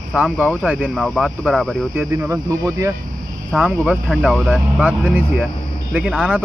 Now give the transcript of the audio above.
शाम को आओ चाहे दिन में आओ, बात तो बराबर ही होती है। दिन में बस धूप होती है, शाम को बस ठंडा होता है, बात इतनी सी है। लेकिन आना तो।